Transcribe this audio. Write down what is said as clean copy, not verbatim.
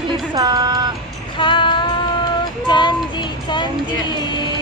Bisa. Kau janji-janji.